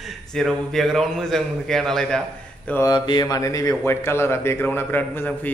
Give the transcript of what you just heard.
जेरावबो बेकग्राउन्ड मोजां मोनखाया नालाय दा। थ' बे माने नैबे वाइट कालारा बेकग्राउन्डआ बिराद मोजां फैयो।